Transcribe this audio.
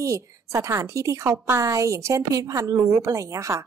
สถานที่ที่เขาไป อย่างเช่นพิพิธภัณฑ์ลูฟร์อะไรอย่างเงี้ยค่ะ